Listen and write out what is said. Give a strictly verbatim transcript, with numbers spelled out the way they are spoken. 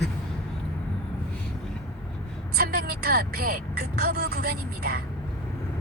삼백 미터 앞에 급커브 구간입니다.